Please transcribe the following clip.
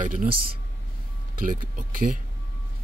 Brightness, click OK.